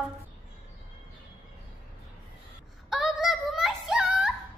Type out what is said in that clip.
Abla bu maşa.